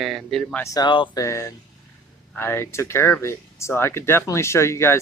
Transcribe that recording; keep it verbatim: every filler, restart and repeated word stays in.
And did it myself, and I took care of it. So I could definitely show you guys.